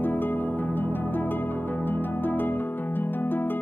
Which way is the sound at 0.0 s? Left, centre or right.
Left.